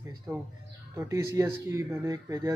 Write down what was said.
भेजता हूँ। तो TCS की मैंने एक भेजा।